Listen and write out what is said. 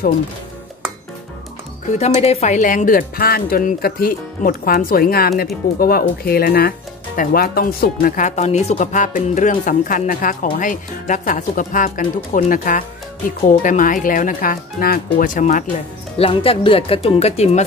ชม คือถ้าไม่ได้ไฟแรงเดือดพล่านจนกะทิหมดความสวยงามเนี่ยพี่ปูก็ว่าโอเคแล้วนะแต่ว่าต้องสุกนะคะตอนนี้สุขภาพเป็นเรื่องสำคัญนะคะขอให้รักษาสุขภาพกันทุกคนนะคะพี่โคแกมาอีกแล้วนะคะน่ากลัวชะมัดเลยหลังจากเดือดกระจุ่มกระจิ๋มมา